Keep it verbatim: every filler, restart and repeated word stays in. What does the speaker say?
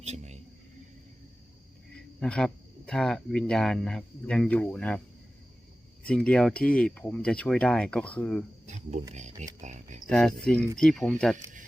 ใช่ไหม นะครับ ถ้าวิญญาณนะครับยังอยู่นะครับ สิ่งเดียวที่ผมจะช่วยได้ก็คือ ทำบุญแผ่เมตตาแผ่ แต่สิ่งที่ผมจะ